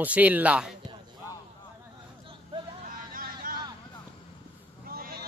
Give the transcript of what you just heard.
Silla.